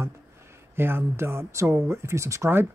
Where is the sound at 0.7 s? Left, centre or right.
Right.